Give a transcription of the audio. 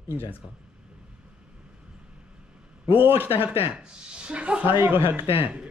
いいんじゃないですか。おお、来た、100点。最後100点。